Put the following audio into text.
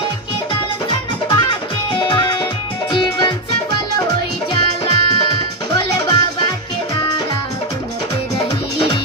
के दर्शन पाके जीवन सफल होई जाला। भोले बाबा के नारा गूंजते रही।